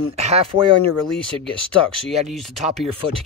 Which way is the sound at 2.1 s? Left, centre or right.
Centre.